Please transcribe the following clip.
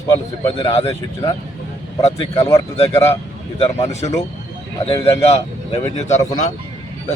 Municipal సిబ్బందిని ఆదేశించిన ప్రతి కల్వర్టు దగ్గర ఇద్దరు మనుషులు, అదేవిధంగా రెవెన్యూ తరఫున ప్లస్.